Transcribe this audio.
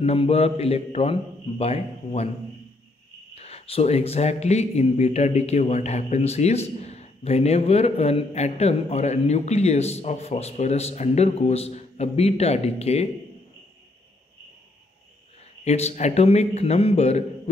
Number of electron by 1. So exactly in beta decay what happens is, whenever an atom or a nucleus of phosphorus undergoes a beta decay, its atomic number